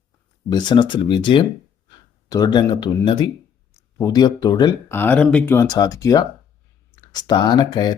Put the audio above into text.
ബിസിനസ്സിൽ വിജയം, തൊഴിൽ രംഗത്ത് ഉന്നതി, പുതിയ തൊഴിൽ ആരംഭിക്കുവാൻ സാധിക്കുക, സ്ഥാനക്കയറ്റം.